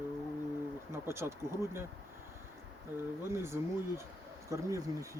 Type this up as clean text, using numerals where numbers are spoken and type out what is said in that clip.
На початку грудня. Вони зимують, кормів в них.